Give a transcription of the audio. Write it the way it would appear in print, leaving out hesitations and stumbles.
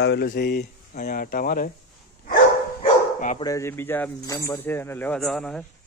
આવેલું છે એ અહીંયા આટા મારે. આપણે જે બીજા મેમ્બર છે એને લેવા જવાના છે.